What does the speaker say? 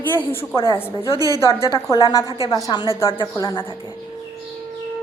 গিয়ে হিসু করে আসবে, যদি এই দরজাটা খোলা না থাকে বা সামনের দরজা খোলা না থাকে।